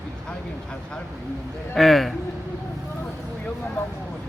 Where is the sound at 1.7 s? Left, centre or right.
Centre.